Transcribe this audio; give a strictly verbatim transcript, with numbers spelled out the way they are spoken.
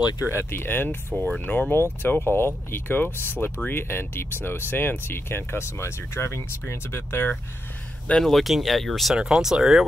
Selector at the end for normal, tow haul, eco, slippery, and deep snow sand, so you can customize your driving experience a bit there. Then looking at your center console area,